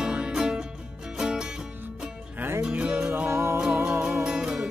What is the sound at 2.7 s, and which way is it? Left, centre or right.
Music, right.